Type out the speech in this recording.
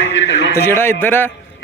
ते जेह्ड़ा इद्धर ऐ।